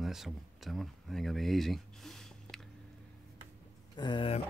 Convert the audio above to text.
That's someone. Ain't gonna be easy.